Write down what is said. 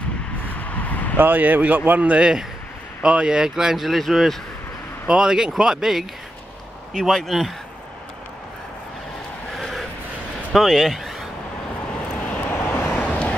Oh yeah, we got one there. Oh yeah, glanduligeras. Oh, they're getting quite big. You wait. Oh yeah.